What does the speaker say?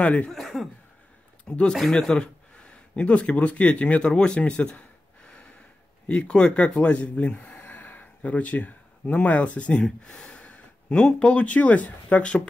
Доски метр, не доски, бруски эти, 1,80 м. И кое-как влазит, блин. Короче, намаялся с ними. Ну, получилось. Так, чтоб